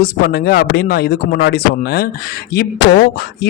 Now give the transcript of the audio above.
Use பண்ணுங்க அப்படின்னு நான் இதுக்கு முன்னாடி சொன்னேன். இப்போ